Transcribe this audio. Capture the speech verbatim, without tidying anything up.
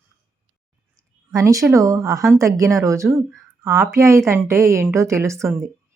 మనిషిలో అహం తగ్గిన రోజు ఆప్యాయత అంటే ఏంటో తెలుస్తుంది.